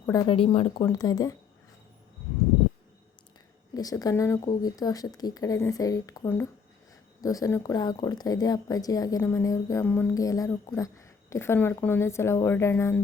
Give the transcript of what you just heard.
ಕೂಡ ರೆಡಿ ಮಾಡ್ಕೊಳ್ತಾ ಇದ್ದೆ. ಎಷ್ಟೊತ್ತಿಗೆ ಅನ್ನನೂ ಕೂಗಿತ್ತು. ಅಷ್ಟೊತ್ತಿಗೆ ಈ ಕಡೆನೇ ಸೈಡ್ ಇಟ್ಕೊಂಡು ದೋಸೆನೂ ಕೂಡ ಹಾಕ್ಕೊಡ್ತಾಯಿದ್ದೆ ಅಪ್ಪಾಜಿ ಹಾಗೆ ನಮ್ಮ ಮನೆಯವ್ರಿಗೆ, ಅಮ್ಮನಿಗೆ ಎಲ್ಲರೂ ಕೂಡ ಟಿಫನ್ ಮಾಡ್ಕೊಂಡು ಒಂದೇ ಸಲ ಹೊರಡೋಣ.